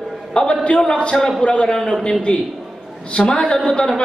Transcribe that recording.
अब त्यो लक्ष्यलाई पुरा गराउनको निम्ति समाजहरूको तर्फबाट।